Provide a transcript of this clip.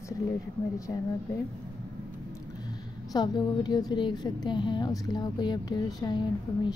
से रिलेटेड मेरे चैनल पे। सो आप लोग वो वीडियोस भी देख सकते हैं। उसके अलावा कोई अपडेट्स चाहिए, इन्फॉर्मेशन।